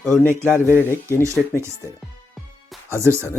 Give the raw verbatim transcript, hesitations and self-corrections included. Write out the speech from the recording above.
örnekler vererek genişletmek isterim. Hazırsanız.